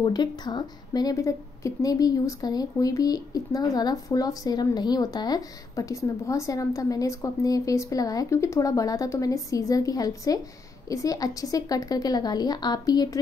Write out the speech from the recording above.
Loaded था। मैंने अभी तक कितने भी यूज़ करें कोई भी इतना ज़्यादा full of serum नहीं होता है, बट इसमें बहुत सेरम था। मैंने इसको अपने फेस पे लगाया क्योंकि थोड़ा बड़ा था तो मैंने सीज़र की हेल्प से इसे अच्छे से कट करके लगा लिया। आप भी ये ट्रिक।